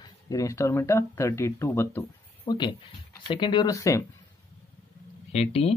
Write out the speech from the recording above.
Year instalment 32 ಬತ್ತು. Okay, second year same 80.